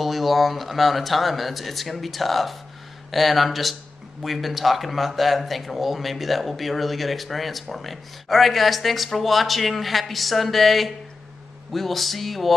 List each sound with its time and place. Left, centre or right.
0.0 s speech: centre